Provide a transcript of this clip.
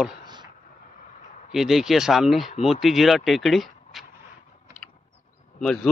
ये देखिए सामने मोतीझरा टेकड़ी। मैं।